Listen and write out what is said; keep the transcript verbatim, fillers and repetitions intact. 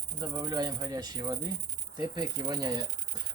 Добавляємо гарячої води. Теппекі воняє.